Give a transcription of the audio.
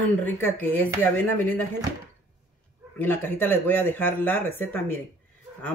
Tan rica que es de avena, mi linda gente. En la cajita les voy a dejar la receta, miren.